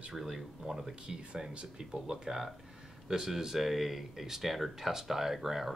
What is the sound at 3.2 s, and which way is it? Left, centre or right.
Speech, centre.